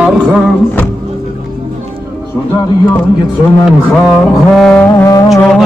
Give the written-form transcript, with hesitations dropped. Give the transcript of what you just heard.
تو دریای تو من.